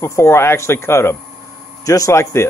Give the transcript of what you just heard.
Before I actually cut them, just like this.